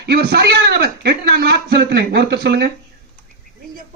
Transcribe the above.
இவர் சரியான நபர் என்று நான் வாக்கு செலுத்தினேன். ஒருத்தர் சொல்லுங்க.